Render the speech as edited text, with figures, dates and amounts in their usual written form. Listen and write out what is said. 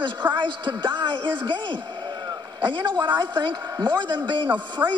Is Christ, to die is gain. And you know what I think? More than being afraid